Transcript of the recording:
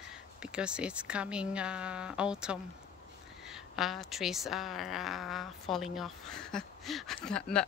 Because it's coming autumn. Trees are falling off. Not